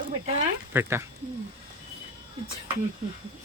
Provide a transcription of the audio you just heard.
పెట్టా. పెట్టా.